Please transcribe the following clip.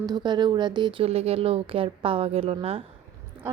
অন্ধকারে উড়া দিয়ে চলে গেল, ওকে আর পাওয়া গেল না।